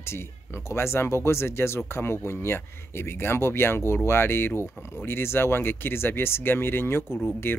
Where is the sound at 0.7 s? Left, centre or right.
Left.